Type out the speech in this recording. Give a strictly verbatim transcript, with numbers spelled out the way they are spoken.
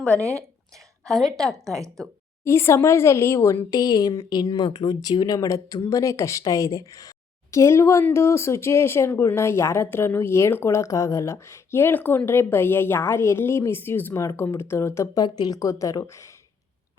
Hurt ಆಗ್ತಾಯಿತ್ತು. ಈ ಸಮಾಜದಲ್ಲಿ ಒಂಟಿ ಹೆಣ್ಮಕ್ಳು ಜೀವನ ಮಾಡೋದು ತುಂಬಾ ಕಷ್ಟ ಇದೆ. ಕೆಲವೊಂದು ಸಿಚುಯೇಷನ್ಗಳ್ನ ಯಾರ ಹತ್ರನೂ ಹೇಳ್ಕೊಳಕ್ಕಾಗಲ್ಲ. ಹೇಳ್ಕೊಂಡ್ರೆ ಭಯ, ಯಾರು ಎಲ್ಲಿ ಮಿಸ್ಯೂಸ್ ಮಾಡ್ಕೊಂಬಿಡ್ತಾರೋ, ತಪ್ಪಾಗಿ ತಿಳ್ಕೊತಾರೋ.